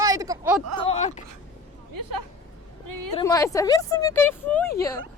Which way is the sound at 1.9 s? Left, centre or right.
Right.